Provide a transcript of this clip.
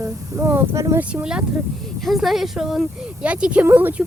Ну, фермер симулятор, я знаю, що я тільки молочу.